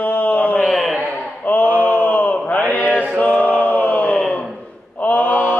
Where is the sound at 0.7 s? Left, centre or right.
Centre.